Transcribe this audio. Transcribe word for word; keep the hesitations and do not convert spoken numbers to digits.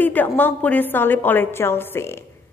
Tidak mampu disalip oleh Chelsea.